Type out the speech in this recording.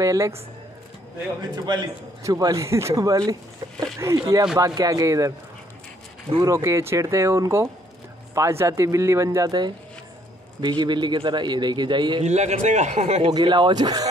Alex छुपा ली, छुपा ली, छुपा ली। ये अब भाग के आ गए इधर, दूर होके छेड़ते हैं उनको, पास जाती बिल्ली बन जाते हैं, भीगी बिल्ली की तरह। ये देखिए जाइए, गीला कर देगा। वो गीला हो चुका।